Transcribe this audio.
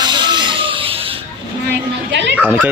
Ano.